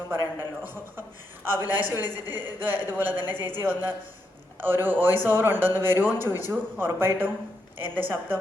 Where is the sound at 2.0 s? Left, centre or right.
Left.